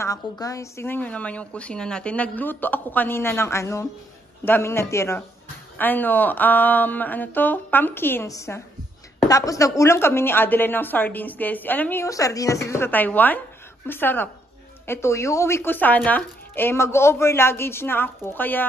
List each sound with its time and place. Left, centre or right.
0.0 s a woman's voice: centre